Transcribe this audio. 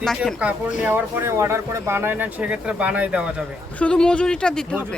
কাপড় নেওয়ার পরে অর্ডার করে বানায় নেন, সেক্ষেত্রে বানাই দেওয়া যাবে, শুধু মজুরিটা দিতে হবে।